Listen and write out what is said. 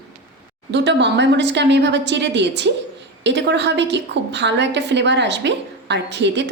দুটো বোম্বাই মরিচকে আমি এভাবে চিড়ে দিয়েছি। এতে করে হবে কি, খুব ভালো একটা ফ্লেভার আসবে আর খেতে।